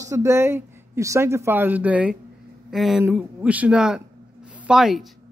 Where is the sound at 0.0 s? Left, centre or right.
Centre.